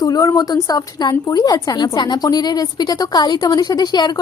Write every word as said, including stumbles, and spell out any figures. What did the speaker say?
তুলোর মতন সফট নানপুরি আর চানা চানা পনিরের রেসিপিটা তো কালই তোমাদের সাথে শেয়ার।